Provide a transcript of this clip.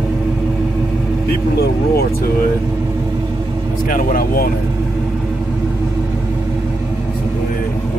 Deeper little roar to it. That's kind of what I wanted. So go ahead.